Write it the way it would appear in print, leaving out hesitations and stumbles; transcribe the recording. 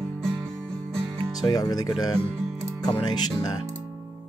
So you got a really good combination there.